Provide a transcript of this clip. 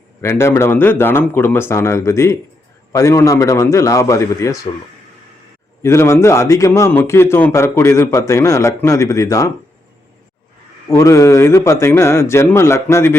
ரெண்டாம் இடம் வந்து தனம் குடும்ப ஸ்தானாதிபதி, 11ஆம் இடம் வந்து லாபாதிபதியாக சொல்லும். இதில் வந்து அதிகமாக முக்கியத்துவம் பெறக்கூடியது பார்த்தீங்கன்னா லக்னாதிபதி தான். ஒரு இது பார்த்தீங்கன்னா ஜென்ம லக்னாதிபதி.